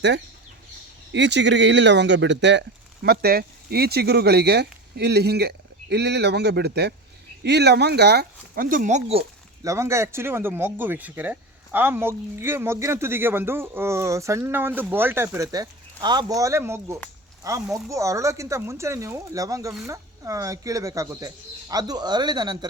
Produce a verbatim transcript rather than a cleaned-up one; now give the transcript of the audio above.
ಈ ಚಿಗುರಿಗೆ ಇಲ್ಲಿ ಲವಂಗ ಬಿಡುತ್ತೆ, ಮತ್ತು ಈ ಚಿಗುರುಗಳಿಗೆ ಇಲ್ಲಿ ಹೀಗೆ ಇಲ್ಲಿ ಲವಂಗ ಬಿಡುತ್ತೆ. ಈ ಲವಂಗ ಒಂದು ಮೊಗ್ಗು, ಲವಂಗ ಆ್ಯಕ್ಚುಲಿ ಒಂದು ಮೊಗ್ಗು ವೀಕ್ಷಕರೇ. ಆ ಮೊಗ್ಗು ಮೊಗ್ಗಿನ ತುದಿಗೆ ಒಂದು ಆ, ಸಣ್ಣ ಒಂದು ಬಾಲ್ ಟೈಪ್ ಇರುತ್ತೆ. ಆ ಬಾಲೇ ಮೊಗ್ಗು. ಆ ಮೊಗ್ಗು ಅರಳೋಕ್ಕಿಂತ ಮುಂಚೆನೇ ನೀವು ಲವಂಗವನ್ನು ಕೀಳಬೇಕಾಗುತ್ತೆ. ಅದು ಅರಳಿದ ನಂತರ.